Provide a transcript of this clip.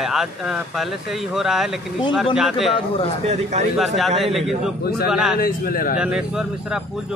आज पहले से ही हो रहा है, लेकिन इस बार ज़्यादा हो रहा है। अधिकारी इस बार ज़्यादा है, लेकिन जो पुल बना है जनेश्वर मिश्रा पुल जो।